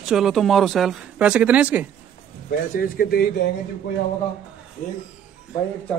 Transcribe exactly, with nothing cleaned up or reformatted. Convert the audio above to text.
चलो तो मारो सेल्फ। पैसे कितने हैं इसके? पैसे इसके दे ही देंगे जब कोई आवेगा। एक भाई एक।